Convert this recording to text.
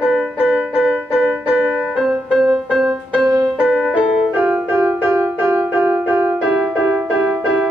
(no speech)